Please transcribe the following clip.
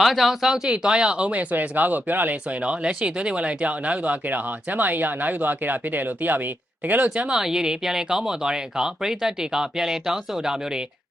ဘာကြောင့်စောင့်ကြည့်သွားရအောင်မယ်ဆိုတဲ့စကားကိုပြောရလဲဆိုရင်တော့လက်ရှိသွေးသေဝင်လိုက်တယောက်အနားယူသွားခဲ့တာဟာကျန်းမာရေးအရအနားယူသွားခဲ့တာဖြစ်တယ်လို့သိရပြီးတကယ်လို့ကျန်းမာရေးတွေပြန်လည်ကောင်းမွန်သွားတဲ့အခါပရိသတ်တွေကပြန်လည်တောင်းဆိုတာမျိုးတွေ